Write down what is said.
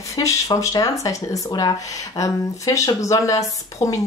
Fisch vom Sternzeichen ist oder Fische besonders prominent.